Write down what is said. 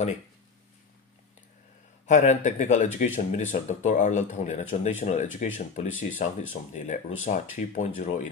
Ani. Higher and Technical Education Minister Dr. R. Lalthangliana chuan National Education Policy 2020 leh RUSA 3.0 in.